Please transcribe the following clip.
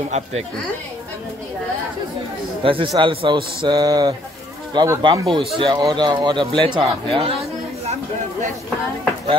Zum Abdecken. Das ist alles aus, ich glaube, Bambus, ja, oder Blätter, ja. Ja.